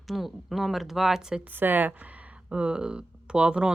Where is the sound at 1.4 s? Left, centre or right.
Right.